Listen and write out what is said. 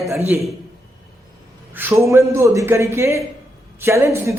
দাঁড়িয়ে সৌমেন্দু অধিকারীকে চ্যালেঞ্জ নিতে।